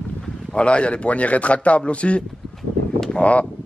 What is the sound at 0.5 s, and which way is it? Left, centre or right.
A man's voice, left.